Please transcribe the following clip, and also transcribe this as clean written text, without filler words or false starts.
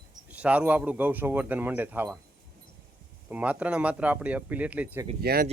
સારું આપણું ગૌ સંવર્ધન મંડે થવા. તો માત્ર ને માત્ર આપણી અપીલ એટલી જ છે કે જ્યાં.